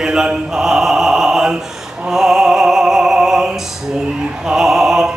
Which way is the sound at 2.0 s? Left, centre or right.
Centre.